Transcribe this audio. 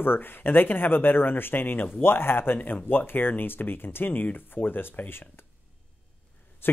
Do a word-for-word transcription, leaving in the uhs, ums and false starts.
And they can have a better understanding of what happened and what care needs to be continued for this patient. So.